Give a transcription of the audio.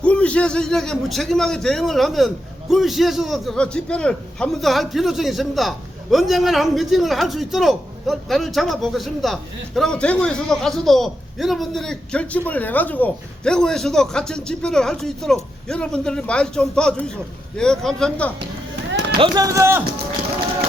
구미시에서 이렇게 무책임하게 대응을 하면 구미시에서도 그 집회를 한 번 더 할 필요성이 있습니다. 언젠가는 한 미팅을 할 수 있도록 나를 잡아보겠습니다. 그리고 대구에서도 가서도 여러분들이 결집을 해가지고 대구에서도 같은 집회를 할 수 있도록 여러분들이 많이 좀 도와주이소. 예, 감사합니다. 감사합니다.